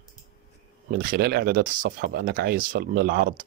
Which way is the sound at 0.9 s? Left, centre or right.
Right.